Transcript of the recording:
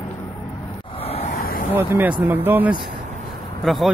Вот и местный Макдональдс. Проходим.